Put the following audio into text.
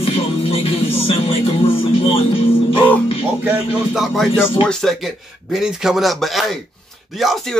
From niggas sound like a murder one. Oh, okay, we're gonna stop right there for a second. Benny's coming up, but hey, do y'all see